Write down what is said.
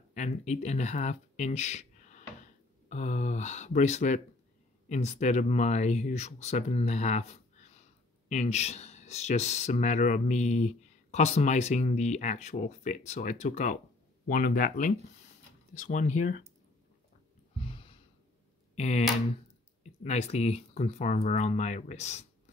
An 8.5 inch bracelet instead of my usual 7.5 inch. It's just a matter of me customizing the actual fit. So I took out one of that length, this one here, and it nicely conformed around my wrist.